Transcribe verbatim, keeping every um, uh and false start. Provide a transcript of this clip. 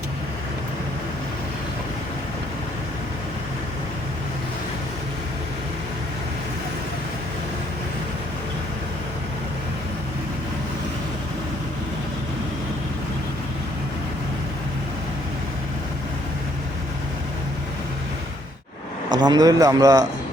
আলহামদুলিল্লাহ, আমরা।